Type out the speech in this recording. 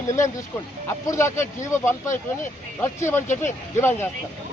నిర్ణయం తీసుకోండి. అప్పుడు దాకా జీవో 155ని రద్దు చేయమని చెప్పి డిమాండ్ చేస్తున్నారు.